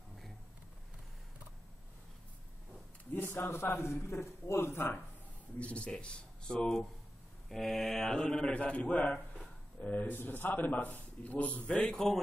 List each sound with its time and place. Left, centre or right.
3.2 s a man's voice: left
5.6 s a man's voice: centre
11.7 s a man's voice: centre